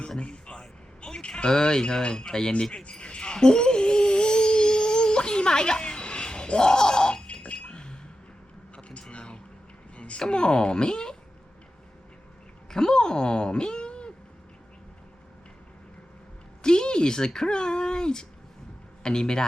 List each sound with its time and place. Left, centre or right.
0.2 s a man's voice: left
2.9 s a sound: left
7.5 s clink: left
8.7 s a sound: left
10.2 s speech: left
12.7 s a woman's voice: centre
16.6 s a man's voice: left